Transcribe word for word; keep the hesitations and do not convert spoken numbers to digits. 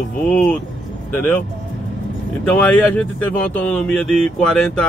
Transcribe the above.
Volt, entendeu? Então aí a gente teve uma autonomia de quarenta.